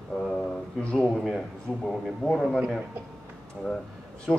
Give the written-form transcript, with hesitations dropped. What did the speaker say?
Тяжелыми зубовыми боронами. Все,